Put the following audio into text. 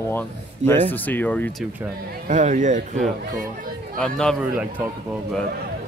One. Yeah? Nice to see your YouTube channel. Oh yeah, cool. Yeah, cool. I'm not really like talkable, but.